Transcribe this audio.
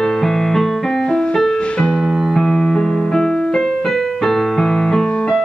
(no speech)